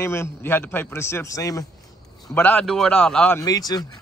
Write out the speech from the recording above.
You have to pay for the ship semen. But I do it all. I'll meet you.